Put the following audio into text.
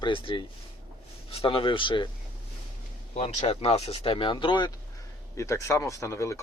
Пристрій, встановивши планшет на системі Android, і так само встановили.